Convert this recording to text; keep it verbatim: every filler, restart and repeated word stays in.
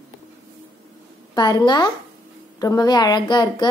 பாருங்க, ரொம்பவே அழகா இருக்கு.